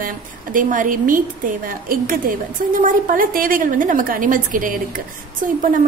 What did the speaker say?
அதே மாதிரி மீட் தேவை, எக்கு தேவை. ஸோ இந்த மாதிரி பல தேவைகள் வந்து நமக்கு அனிமல்ஸ் கிட்ட இருக்குது. ஸோ இப்போ நம்ம